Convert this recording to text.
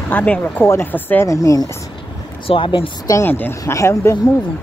I've been recording for 7 minutes. So I've been standing. I haven't been moving.